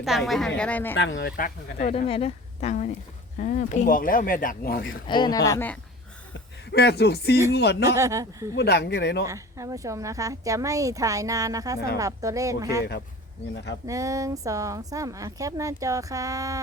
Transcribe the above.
ตั้งไว้หันก็ได้แม่ ตั้งเลยตักมันก็ได้ โทษด้วยแม่เด้อตั้งไว้เนี่ยเออ ผม พิง บอกแล้วแม่ดักมา เออนั่นแหละแม่ แม่สุกซีงวดเนาะบ่ดังจังไดเนาะ อ่ะท่านผู้ชมนะคะ จะไม่ถ่ายนานนะคะ นะครับ สำหรับตัวเลขนะคะ โอเคครับนี่นะครับ หนึ่งสองสามอ่ะแคปหน้าจอค่ะ